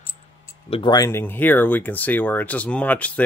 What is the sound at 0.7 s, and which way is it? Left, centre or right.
Speech, centre.